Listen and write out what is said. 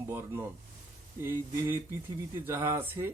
বর্ণন। এই দেহে পৃথিবীতে যাহা আছে।